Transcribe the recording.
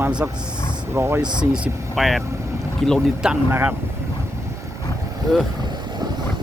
มาณสัก 148 กิโลนิวตันนะครับ เออ